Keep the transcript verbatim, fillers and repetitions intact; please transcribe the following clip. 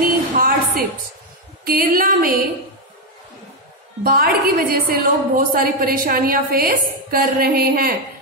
Hardships. Kerala में बाढ़ की वजह से लोग बहुत सारी परेशानियां फेस कर रहे हैं।